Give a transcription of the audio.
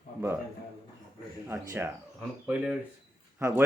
बरं, अच्छा. आणि पहिल्या वेळेस. हां, गोळ्या.